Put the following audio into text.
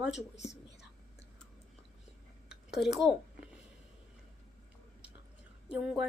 잡아주고 있습니다. 그리고 용과.